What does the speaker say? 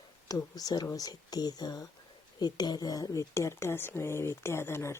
तू सर्व सिद्धी विद्यार्थ्यास मिळे विद्याधन.